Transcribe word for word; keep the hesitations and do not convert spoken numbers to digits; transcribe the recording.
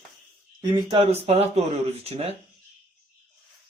Bir miktar ıspanak doğruyoruz içine.